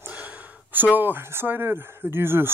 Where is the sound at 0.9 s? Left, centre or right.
Right.